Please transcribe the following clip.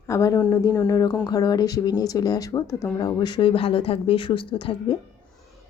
আবার অন্যদিন অন্যরকম ঘরোয়া রেসিপি নিয়ে চলে আসবো। তো তোমরা অবশ্যই ভালো থাকবে, সুস্থ থাকবে।